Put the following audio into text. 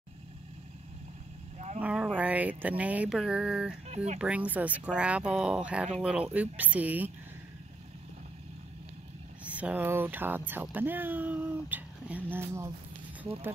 All right, the neighbor who brings us gravel had a little oopsie. So Todd's helping out, and then we'll flip it.